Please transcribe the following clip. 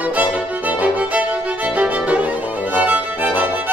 (no speech)